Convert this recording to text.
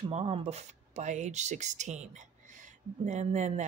mom by age 16. And then